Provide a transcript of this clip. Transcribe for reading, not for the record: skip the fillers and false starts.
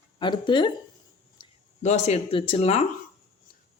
அடுத்து தோசை எடுத்து வச்சிடலாம்.